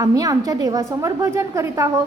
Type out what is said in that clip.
आम्ही आमच्या देवासमोर भजन करीत आहोत.